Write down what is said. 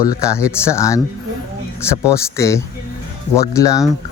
Kahit saan sa poste, wag lang.